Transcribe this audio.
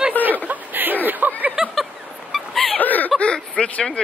Зачем ты?